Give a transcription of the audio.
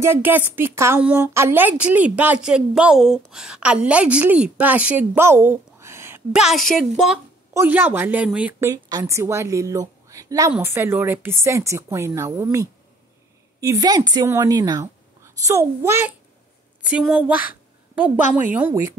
Jẹ́ guest speaker wọn, allegedly, bá a ṣe gbọ́ o, allegedly, bá a ṣe gbọ́ o, bá a ṣe gbọ́. Ó yà wá lẹ́nu pé àǹtí wa lè lọ láwọn fẹ́ lọ represent Queen Naomi, event wọn ni now. So why tí wọ́n wá? Gbogbo àwọn èèyàn ń wòó.